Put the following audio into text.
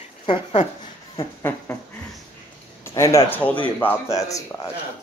And I told you about that spot.